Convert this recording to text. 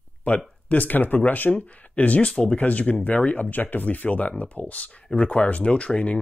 But this kind of progression is useful because you can very objectively feel that in the pulse. It requires no training.